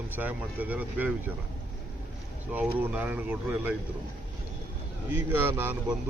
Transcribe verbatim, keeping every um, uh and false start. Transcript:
ಸಹಾಯ ಮಾಡ್ತಾ ಇದ್ದಾರೆ, ಅದು ಬೇರೆ ವಿಚಾರ. ಸೊ ಅವರು, ನಾರಾಯಣಗೌಡರು ಎಲ್ಲ ಇದ್ದರು. ಈಗ ನಾನು ಬಂದು.